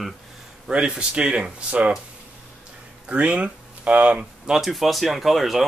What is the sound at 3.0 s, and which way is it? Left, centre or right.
Speech, right.